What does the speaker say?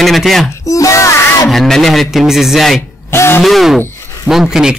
كلمة إيه؟ لعب. هنمليها للتلميذ إزاي؟ لو ممكن.